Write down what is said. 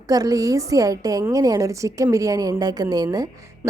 കുക്കറിൽ ഈസി ആയിട്ട് എങ്ങനെയാണ് ഒരു ചിക്കൻ ബിരിയാണി ഉണ്ടാക്കുന്നതെന്ന്.